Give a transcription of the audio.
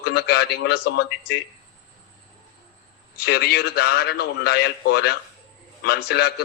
കാര്യങ്ങളെ സംബന്ധിച്ച് ചെറിയൊരു ധാരണ ഉണ്ടായാൽ പോരാ, മനസ്സിലാക്കുന്ന.